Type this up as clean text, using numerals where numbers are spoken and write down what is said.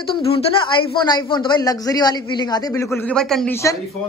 तुम ढूंढते हो ना आईफोन, आईफोन तो भाई लग्जरी वाली फीलिंग आती है बिल्कुल, क्योंकि भाई कंडीशन।